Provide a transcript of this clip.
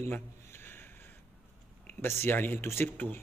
بس يعني انتوا سبتوا.